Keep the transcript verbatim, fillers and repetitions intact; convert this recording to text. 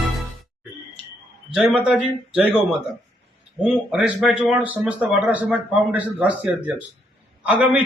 જય માતાજી, જય ગૌ માતા. હું હરેશભાઈ ચૌહાણ, સમસ્ત વાડરા સમાજ ફાઉન્ડેશન રાષ્ટ્રીય અધ્યક્ષ. આગામી